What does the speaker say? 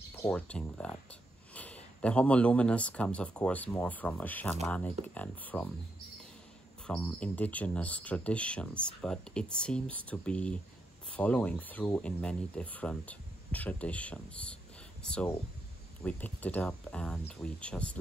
Supporting that. The Homo Luminus comes, of course, more from a shamanic and from indigenous traditions, but it seems to be following through in many different traditions. So we picked it up and we just